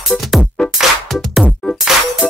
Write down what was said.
(no speech)